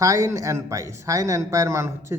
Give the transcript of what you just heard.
Sine n pi, sine n পাইয়ের মান হচ্ছে।